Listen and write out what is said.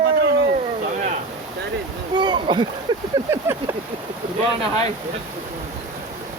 Hi.